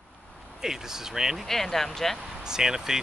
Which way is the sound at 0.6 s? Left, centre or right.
Centre.